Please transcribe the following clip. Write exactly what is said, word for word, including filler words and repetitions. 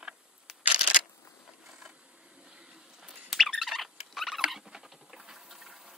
(no speech)